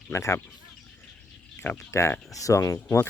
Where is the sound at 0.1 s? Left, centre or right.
Left.